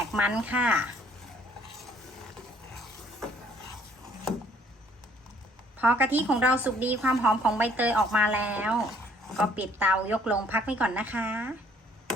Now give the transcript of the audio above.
กมันค่ะ พอกะทิของเราสุกดีความหอมของใบเตยออกมาแล้ว ก็ปิดเตายกลงพักไว้ก่อนนะคะ